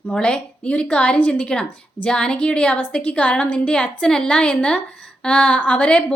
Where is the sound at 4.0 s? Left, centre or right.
Centre.